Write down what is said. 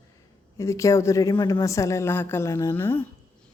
ಇದಕ್ಕೆ ಯಾವುದು ರೆಡಿಮೇಡ್ ಮಸಾಲೆ ಎಲ್ಲ ಹಾಕಲ್ಲ ನಾನು.